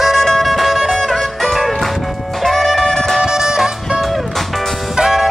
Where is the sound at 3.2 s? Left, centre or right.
Centre.